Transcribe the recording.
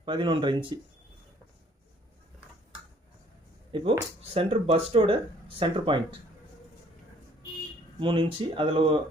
11.5 inch. இப்போது centre பஸ்டோட centre point 3 inch. அதில்.